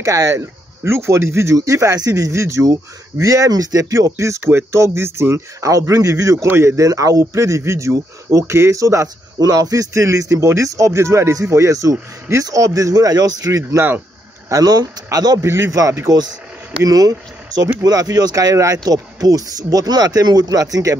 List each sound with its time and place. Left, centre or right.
0.0 s speech: right
5.7 s speech: right
6.3 s speech: right
6.8 s speech: right
13.5 s speech: right
14.5 s speech: right
15.4 s speech: right
16.1 s speech: right
16.8 s speech: right